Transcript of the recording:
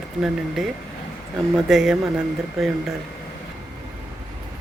పెడుతున్నానండి. అమ్మ దయ మనందరిపై ఉండాలి.